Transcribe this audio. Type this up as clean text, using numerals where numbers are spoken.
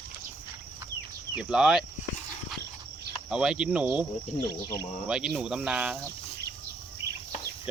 เรียบร้อย เอาไว้กินหนู ไว้กินหนูเข้ามา เอาไว้กินหนูตำนานะครับ